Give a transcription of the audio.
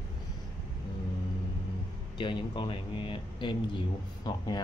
Chơi những con này nghe êm dịu ngọt ngào.